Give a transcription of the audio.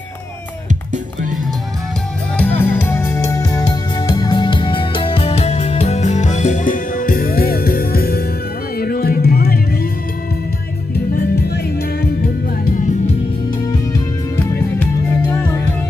ขอให้รวยขอให้รวยที่มาช่วยงานบุญวันนี้